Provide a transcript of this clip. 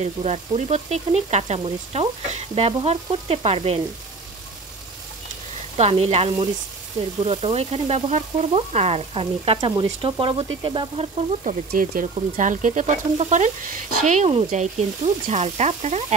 গুঁড়ার পরিবর্তে এখানে কাঁচামরিচটাও ব্যবহার করতে পারবেন। তো আমি লাল মরিচের গুঁড়োটাও এখানে ব্যবহার করব, আর আমি কাঁচামরিচটাও পরবর্তীতে ব্যবহার করব। তবে যে যেরকম ঝাল খেতে পছন্দ করেন সেই অনুযায়ী কিন্তু ঝালটা আপনারা